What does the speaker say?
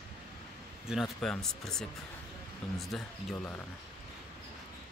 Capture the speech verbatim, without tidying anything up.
Jo'natib qo'yamiz pritsepimizni videolarini.